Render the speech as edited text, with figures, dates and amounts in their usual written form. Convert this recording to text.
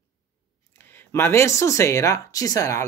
Ma verso sera ci sarà